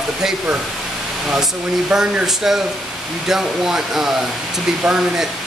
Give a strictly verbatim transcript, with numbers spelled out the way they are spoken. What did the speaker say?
The paper. Uh, so when you burn your stove, you don't want uh, to be burning it.